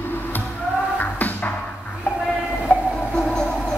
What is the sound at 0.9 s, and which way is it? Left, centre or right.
Music, left.